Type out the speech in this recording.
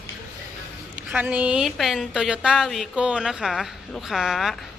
คันนี้เป็น Toyota Vigo นะคะ ลูกค้า